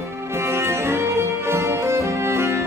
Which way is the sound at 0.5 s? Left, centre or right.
Right.